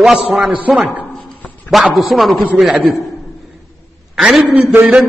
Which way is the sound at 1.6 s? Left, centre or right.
Centre.